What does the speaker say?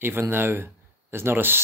Even though there's not a